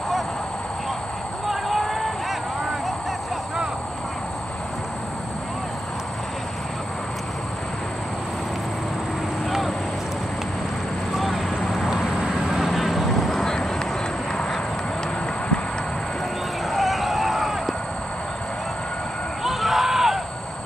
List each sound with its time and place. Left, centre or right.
1.5 s vehicle: centre
11.1 s vehicle: centre
12.5 s vehicle: centre
13.4 s vehicle: centre
16.7 s a sound: centre
19.4 s a sound: centre